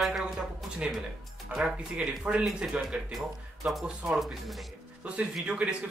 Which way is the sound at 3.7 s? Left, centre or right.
Centre.